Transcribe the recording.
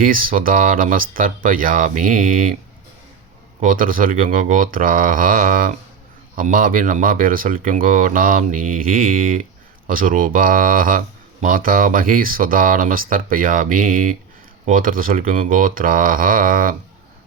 ஸ்வதா நமஸ்தர்ப்பயாமி. கோத்திர சொல்லிக்கோங்க. கோத்ராக. அம்மாவின் அம்மா பேரை சொல்லிக்கோங்கோ. நாம் நீஹி அசுரூபாக மாதாமகி ஸ்வதா நமஸ்தர்ப்பயாமி. கோத்திரத்தை சொல்லிக்கோங்க. கோத்ராக.